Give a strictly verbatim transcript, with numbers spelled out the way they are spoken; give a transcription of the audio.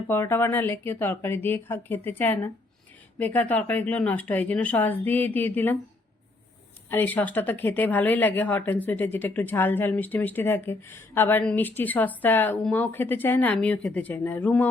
পরোটা বানালে কেউ তরকারি দিয়ে খেতে চায় না, বেকার তরকারিগুলো নষ্ট হয়, এই জন্য সস দিয়েই দিয়ে দিলাম। আর এই সসটা তো খেতে ভালোই লাগে, হট অ্যান্ড সুইটের, যেটা একটু ঝাল ঝাল মিষ্টি মিষ্টি থাকে। আবার মিষ্টি সসটা উমাও খেতে চায় না, আমিও খেতে চাই না, রুমাও।